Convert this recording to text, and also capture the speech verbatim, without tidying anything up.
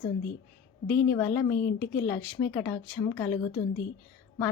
దీనివల్ల మీ ఇంటికి లక్ష్మీ కటాక్షం కలుగుతుంది.